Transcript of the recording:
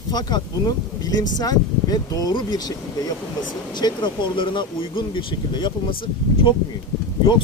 Fakat bunun bilimsel ve doğru bir şekilde yapılması, ÇED raporlarına uygun bir şekilde yapılması çok mühim. Yoksa